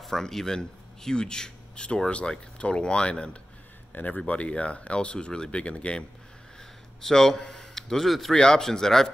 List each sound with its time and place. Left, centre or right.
0.0 s a man's voice: centre; by 6.0 s left
7.0 s a man's voice: centre